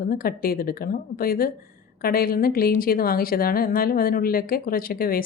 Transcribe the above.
ഒന്ന് കട്ട് ചെയ്തെടുക്കണം. അപ്പോൾ ഇത് കടയിൽ നിന്ന് ക്ലീൻ ചെയ്ത് വാങ്ങിച്ചതാണ്. എന്നാലും അതിനുള്ളിലൊക്കെ കുറച്ചൊക്കെ വേസ്റ്റ്.